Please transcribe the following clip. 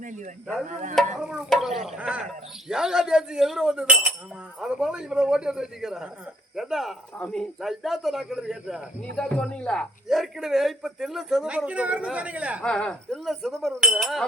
தலைமுறை போறான். ஏகாதேசி எதிர வந்துதான் அது போல இவனை ஓட்டி வந்து வச்சுக்கிறேன். ஏண்டா சாமி, நான் இன்னாத்த நாக்கள் கேட்டேன். நீ தான் சொன்னீங்களா? ஏற்கனவே இப்ப தெல்ல சிதம்பரம் சொல்றேன். சொன்னீங்களே. ஆ, ஆ. தெல்ல சிதம்பரம்.